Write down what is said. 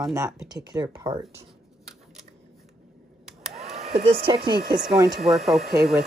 On that particular part. But this technique is going to work okay with